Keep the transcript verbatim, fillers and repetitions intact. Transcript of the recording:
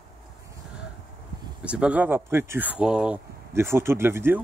Mais c'est pas grave, après tu feras des photos de la vidéo.